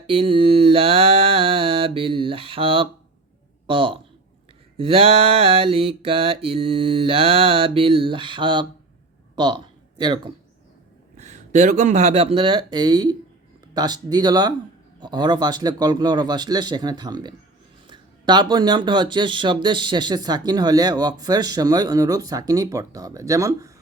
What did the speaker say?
ইল্লা বিল হক, যালিকা ইল্লা বিল হক, এরকম। তো এরকমভাবে আপনারা এই তাসদিদওয়ালা হরফ আসলে, কলকলা হরফ আসলে সেখানে থামবেন। তারপর নিয়মটা হচ্ছে শব্দের শেষে সাকিন হলে ওয়াকফের সময় অনুরূপ সাকিনই পড়তে হবে। যেমন